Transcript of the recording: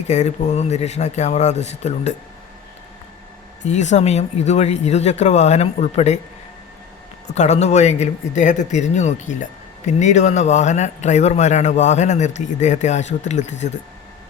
കയറിപ്പോകുന്നതും നിരീക്ഷണ ക്യാമറ ദൃശ്യത്തിലുണ്ട്. ഈ സമയം ഇതുവഴി ഇരുചക്ര വാഹനം ഉൾപ്പെടെ കടന്നുപോയെങ്കിലും ഇദ്ദേഹത്തെ തിരിഞ്ഞു നോക്കിയില്ല. പിന്നീട് വന്ന വാഹന ഡ്രൈവർമാരാണ് വാഹനം നിർത്തി ഇദ്ദേഹത്തെ ആശുപത്രിയിലെത്തിച്ചത്.